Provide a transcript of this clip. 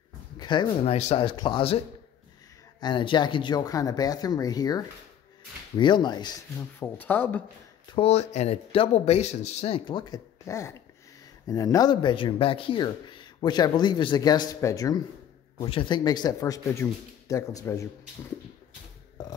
Okay, with a nice sized closet and a Jack and Jill kind of bathroom right here. Real nice. Full tub, toilet, and a double basin sink. Look at that. And another bedroom back here, which I believe is the guest bedroom, which I think makes that first bedroom Declan's bedroom.